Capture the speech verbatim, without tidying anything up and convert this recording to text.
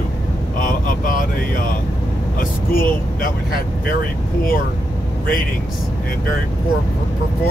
Uh, about a, uh, a school that would had very poor ratings and very poor performance.